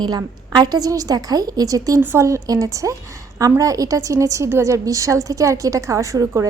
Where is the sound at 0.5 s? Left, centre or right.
Right.